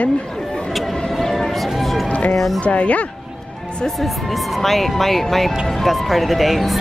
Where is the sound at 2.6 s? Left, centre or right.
Left.